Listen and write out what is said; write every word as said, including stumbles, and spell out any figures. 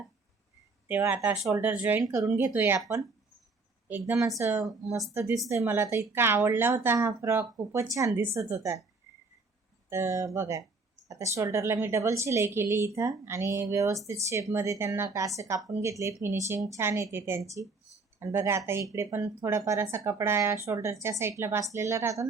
तेव्हा आता shoulder join करून घेतोय आपण. एकदम असं मस्त दिसतोय. मला तर इतका आवडला होता हा फ्रॉक, खूपच छान दिसत होता. तर बघा, आता शोल्डरला मी डबल शिलाई केली इथं आणि व्यवस्थित शेपमध्ये त्यांना का असं कापून घेतले. फिनिशिंग छान येते त्यांची. आणि बघा, आता इकडे पण थोडाफार असा कपडा शोल्डरच्या साईडला बासलेला राहतो ना.